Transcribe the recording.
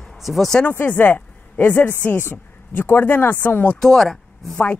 Se você não fizer exercício de coordenação motora, vai